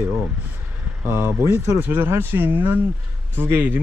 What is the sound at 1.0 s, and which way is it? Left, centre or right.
Speech, right.